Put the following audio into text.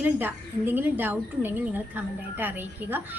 എന്തെങ്കിലും ഡൗട്ട് ഉണ്ടെങ്കിൽ നിങ്ങൾ കമൻറ്റായിട്ട് അറിയിക്കുക.